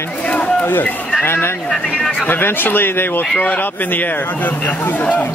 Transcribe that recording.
Oh, yes. And then eventually they will throw it up in the air.